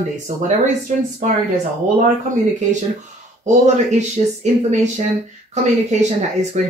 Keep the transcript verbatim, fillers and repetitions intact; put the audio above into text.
So whatever is transpiring, there's a whole lot of communication, whole lot of issues, information, communication that is going.